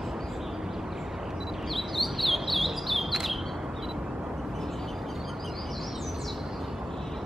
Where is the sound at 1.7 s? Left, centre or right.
Centre.